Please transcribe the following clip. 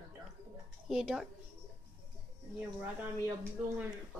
Dark blue. Yeah, dark. Yeah, bro, I got me a blue one.